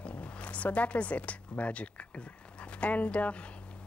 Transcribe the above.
So that was it. Magic, is it? And